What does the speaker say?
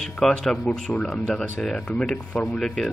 Cost of good sold هم دغسې دی، اتوماتیک فارموله کې.